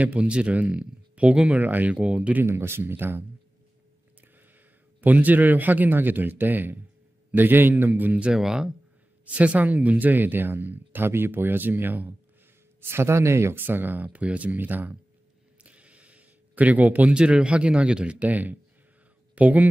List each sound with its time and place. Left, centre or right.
0.0 s a man's voice: right
1.5 s a man's voice: right
2.0 s a man's voice: centre
2.4 s speech: right
5.0 s a man's voice: right
8.3 s speech: centre
9.3 s speech: right
12.8 s speech: right
15.6 s a sound: right
17.1 s a man's voice: centre